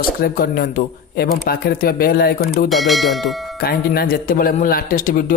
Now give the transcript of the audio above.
Subscribe କରିନିଅନ୍ତୁ ଏବଂ ପାଖରେ ଥିବା ବେଲ୍ ଆଇକନ୍ଟିକୁ ଦବାଇ ଦିଅନ୍ତୁ, କାହିଁକି ନା ଯେତେବେଳେ ମୁଁ ଲାଟେଷ୍ଟ ଭିଡ଼ିଓ।